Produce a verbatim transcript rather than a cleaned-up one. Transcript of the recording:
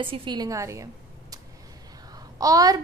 ऐसी फीलिंग आ रही है। और।